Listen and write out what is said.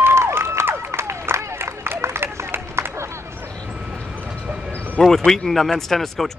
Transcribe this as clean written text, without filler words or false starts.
We're with Wheaton men's tennis coach